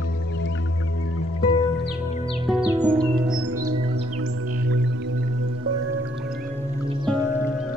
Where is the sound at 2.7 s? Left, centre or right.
Centre.